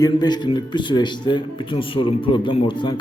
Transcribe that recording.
25 günlük bir süreçte bütün sorun problem ortadan